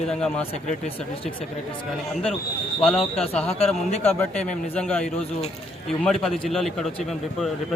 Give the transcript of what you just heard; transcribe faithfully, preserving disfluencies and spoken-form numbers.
విధంగా మా secretaries, district secretaries కానీ అందరూ వాళ్ళ యొక్క సహకారం ఉంది కాబట్టి మేము నిజంగా ఈరోజు ఈ ఉమ్మడి పది జిల్లాలు ఇక్కడ వచ్చి మేము.